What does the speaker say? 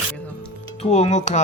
Tuo